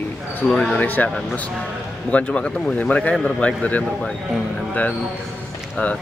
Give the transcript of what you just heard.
Seluruh Indonesia kan. Terus bukan cuma ketemu sih, mereka yang terbaik dari yang terbaik. And then